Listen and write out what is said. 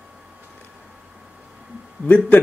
With the